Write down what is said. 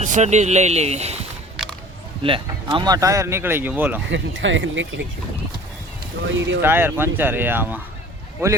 Mercedes લઈ લેવી. લે, આમાં ટાયર નીકળી ગયું, બોલો. ટાયર નીકળી ગયું તો ઈ રેવા. ટાયર પંચર છે આમાં. ઓલી.